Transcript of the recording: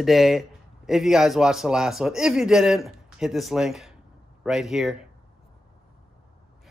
Today, if you guys watched the last one, if you didn't, hit this link right here.